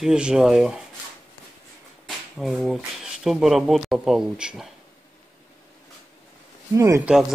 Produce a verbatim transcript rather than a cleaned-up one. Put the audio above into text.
Освежаю. Вот, чтобы работало получше. Ну и так.